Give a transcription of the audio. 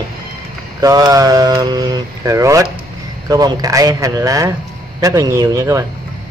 Có cà rốt, có bông cải, hành lá, rất là nhiều nha các bạn.